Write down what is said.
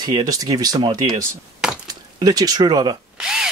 Here, just to give you some ideas. Electric screwdriver.